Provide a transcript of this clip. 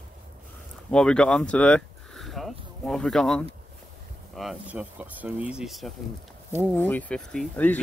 What have we got on today? Huh? What have we got on? Alright, so I've got some Yeezy 7 350. Are these